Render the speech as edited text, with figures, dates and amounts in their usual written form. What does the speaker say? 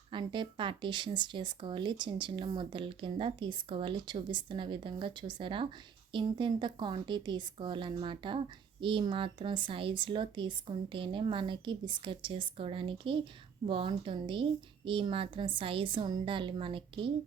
అంటే పార్టీషన్స్ చేసుకోవాలి, చిన్న చిన్న ముద్దల కింద తీసుకోవాలి. చూపిస్తున్న విధంగా చూసారా, ఇంత క్వాంటిటీ తీసుకోవాలన్నమాట. ఈ మాత్రం సైజులో తీసుకుంటేనే మనకి బిస్కెట్ చేసుకోవడానికి బాగుంటుంది. ఈ మాత్రం సైజు ఉండాలి మనకి.